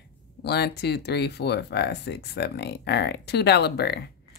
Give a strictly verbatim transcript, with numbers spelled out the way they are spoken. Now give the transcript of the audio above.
One, two, three, four, five, six, seven, eight. All right, two dollar burr.